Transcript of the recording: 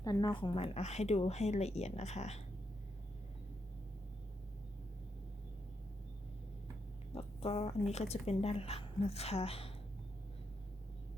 ด้านนอกของมันอ่ะให้ดูให้ละเอียดนะคะ แล้วก็อันนี้ก็จะเป็นด้านหลังนะคะ